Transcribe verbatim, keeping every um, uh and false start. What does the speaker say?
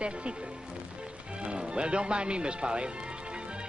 Their secret. Oh, well, don't mind me, Miss Polly.